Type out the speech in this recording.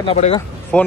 करना पड़ेगा फोन।